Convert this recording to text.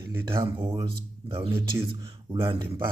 Lithi hamba endaweni ethize ulande impahla.